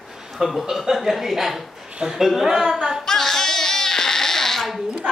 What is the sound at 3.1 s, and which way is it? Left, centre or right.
Crying, centre.